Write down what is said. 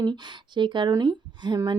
সেই কারণেই, হ্যাঁ, মানে।